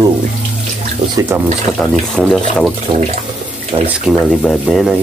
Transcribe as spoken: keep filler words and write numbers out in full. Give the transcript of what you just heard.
Eu sei que a música tá no fundo, é os cabas que estão na esquina ali bebendo aí.